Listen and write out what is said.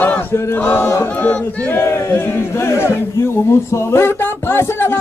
İşler ellerinizden görmesin. Yüzünüzden sevgi, umut, sağlık. Buradan parsel alan.